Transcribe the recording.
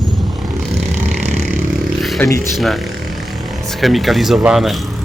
Chemiczne, schemikalizowane.